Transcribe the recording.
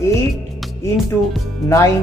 8 into 9।